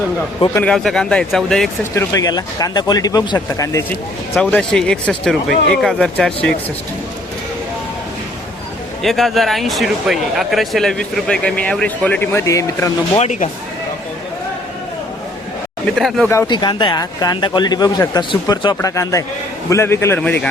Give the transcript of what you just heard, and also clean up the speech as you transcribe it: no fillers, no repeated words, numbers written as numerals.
कोकणगावचा कांदा आहे, 1461 रुपये गेला. कांदा क्वालिटी बघू शकता कांद्याची. 1461 रुपये, 1461. 1080 रुपये, 1100ला 20 रुपये कमी. ॲव्हरेज क्वालिटीमध्ये आहे मित्रांनो. बॉडी का मित्रांनो, गावठी कांदा आहे हा. कांदा क्वालिटी बघू शकता, सुपर चोपडा कांदा आहे, गुलाबी कलरमध्ये.